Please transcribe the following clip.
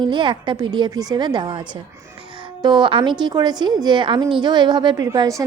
মিলিয়ে একটা পিডিএফ হিসেবে দেওয়া আছে। তো আমি কি করেছি যে আমি নিজেও এভাবে প্রিপারেশান।